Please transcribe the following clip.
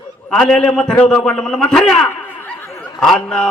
आले आले म्हाताऱ्या दाव काढलं, म्हणलं म्हाताऱ्या. अण्णा.